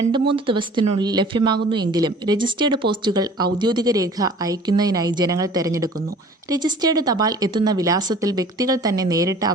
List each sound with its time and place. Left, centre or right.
0.3 s speech: centre